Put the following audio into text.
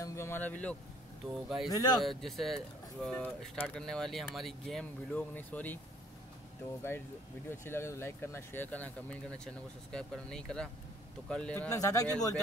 हमारा व्लॉग। तो गाइस जैसे स्टार्ट करने वाली है हमारी गेम, व्लॉग नहीं सॉरी। तो गाइस वीडियो अच्छी लगे तो लाइक करना, शेयर करना, कमेंट करना, चैनल को सब्सक्राइब करना नहीं करा तो कर लेना। इतना ज़्यादा क्यों बोलते?